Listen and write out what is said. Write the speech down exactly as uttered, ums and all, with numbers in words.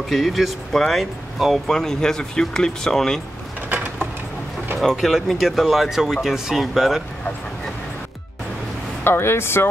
Okay, you just pry it open. It has a few clips on it. Okay, let me get the light so we can see better. Okay, so.